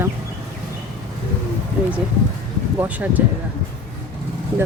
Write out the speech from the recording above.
এই যে বসার জায়গা।